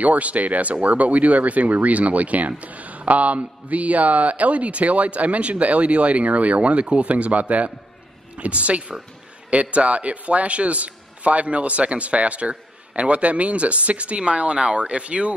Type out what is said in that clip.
Your state, as it were, but we do everything we reasonably can. The LED taillights, I mentioned the LED lighting earlier. One of the cool things about that, it's safer. It flashes 5 milliseconds faster, and what that means at 60 mile an hour, if you